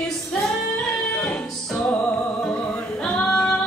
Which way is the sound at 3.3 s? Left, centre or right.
Centre.